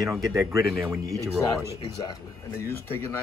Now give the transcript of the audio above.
You don't get that grit in there when you eat your raw oyster. Exactly. And then you just take your knife.